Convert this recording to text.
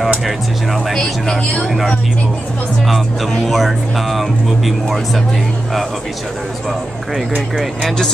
Our heritage and our language and our food and our people, the more we'll be more accepting of each other as well. Great, great, great. And just